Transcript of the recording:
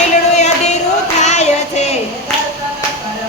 દિલડું અધીરું થાય છે. દર્શન.